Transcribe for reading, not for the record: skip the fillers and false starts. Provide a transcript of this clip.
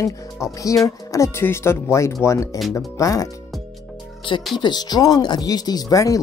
up here and a 2-stud wide one in the back. To keep it strong, I've used these very